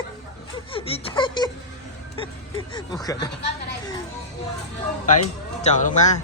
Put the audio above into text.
ดีใจ ไป เจ้าลงมา